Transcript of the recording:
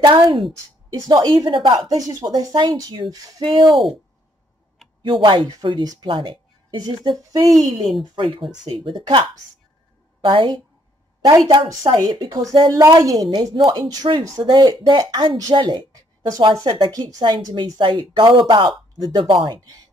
Don't. It's not even about, this is what they're saying to you. Feel your way through this planet. This is the feeling frequency with the cups, right? They don't say it because they're lying. It's not in truth. So they're angelic. That's why I said they keep saying to me, say, go about the divine.